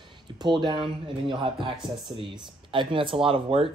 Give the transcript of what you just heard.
You pull down and then you'll have access to these. I think that's a lot of work.